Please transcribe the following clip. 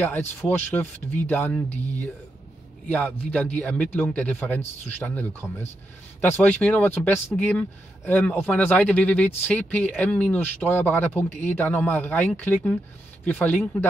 Als Vorschrift, wie dann die Ermittlung der Differenz zustande gekommen ist. Das wollte ich mir nochmal zum Besten geben. Auf meiner Seite www.cpm-steuerberater.de da nochmal reinklicken. Wir verlinken